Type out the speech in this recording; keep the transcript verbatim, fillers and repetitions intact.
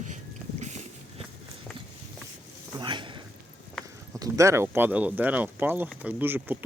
Ой. А тут дерево падало, дерево впало, так дуже потужно.